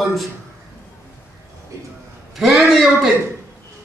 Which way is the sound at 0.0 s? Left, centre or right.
Centre.